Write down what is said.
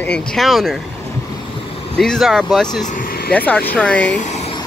Encounter. These are our buses. That's our train.